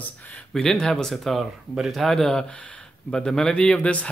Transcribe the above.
We didn't have a sitar, but the melody of this